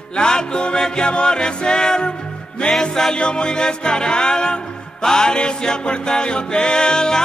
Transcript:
La tuve que aborrecer, me salió muy descarada, parecía puerta de hotel.